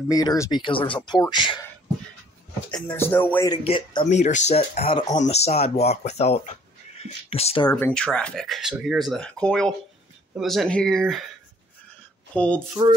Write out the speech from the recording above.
Meters because there's a porch and there's no way to get a meter set out on the sidewalk without disturbing traffic. So here's the coil that was in here, pulled through.